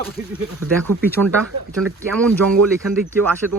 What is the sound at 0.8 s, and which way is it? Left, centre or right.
Speech, centre.